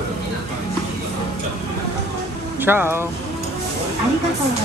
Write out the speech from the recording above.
Ciao.